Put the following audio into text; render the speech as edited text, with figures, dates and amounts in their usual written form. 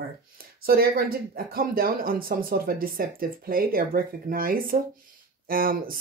So they're going to come down on some sort of a deceptive play. They're recognized.